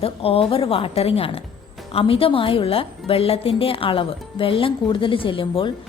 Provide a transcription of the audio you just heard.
Over watering ആണ്. അമിതമായുള്ള വെള്ളത്തിന്റെ അളവ്. വെള്ളം കൂടുതൽ ചെല്ലുമ്പോൾ